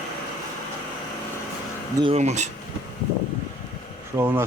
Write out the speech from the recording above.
Дивимось, що у нас.